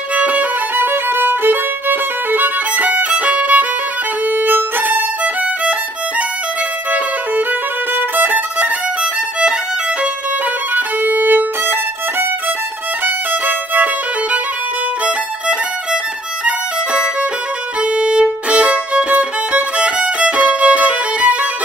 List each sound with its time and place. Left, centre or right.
0.1 s violin: right
0.7 s violin: right
7.9 s violin: right
10.7 s violin: right
13.0 s violin: right
16.4 s violin: right